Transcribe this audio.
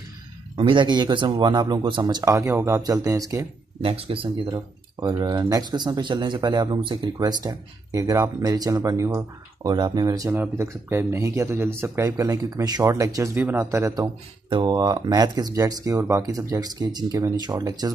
उम्मीद है कि ये क्वेश्चन नंबर 1 आप लोगों को समझ आ गया होगा। आप चलते हैं इसके नेक्स्ट क्वेश्चन की तरफ। और नेक्स्ट क्वेश्चन पे चलने से पहले आप लोगों से एक रिक्वेस्ट है कि अगर आप मेरे चैनल पर न्यू हो और आपने मेरे चैनल अभी तक सब्सक्राइब नहीं किया तो जल्दी सब्सक्राइब कर लें, क्योंकि मैं शॉर्ट लेक्चर्स भी बनाता रहता हूँ। तो मैथ के सब्जेक्ट्स के और बाकी सब्जेक्ट्स के जिनके मैंने शॉर्ट लेक्चर्स।